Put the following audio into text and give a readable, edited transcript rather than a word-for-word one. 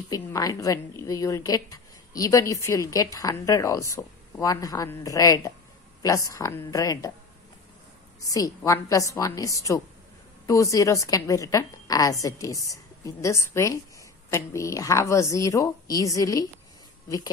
In mind when you will get, even if you will get 100 also, 100 plus 100. See, 1 plus 1 is 2. 2 zeros can be written as it is. In this way, when we have a 0, easily we can.